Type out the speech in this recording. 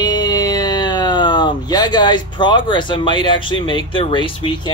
Damn. Yeah, guys, progress. I might actually make the race weekend.